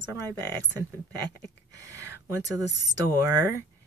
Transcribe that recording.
Are my bags in the back. Went to the store.